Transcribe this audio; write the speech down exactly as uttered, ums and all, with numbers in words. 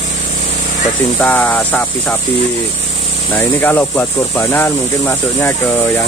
Pecinta sapi-sapi. Nah, ini kalau buat korbanan mungkin masuknya ke yang